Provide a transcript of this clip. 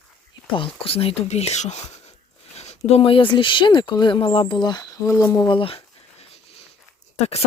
І палку знайду більшу. Дома я з ліщини, коли мала була, виломувала. Так.